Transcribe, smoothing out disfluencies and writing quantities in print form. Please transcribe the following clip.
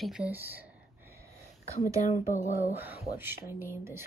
Take this. Comment down below, what should I name this?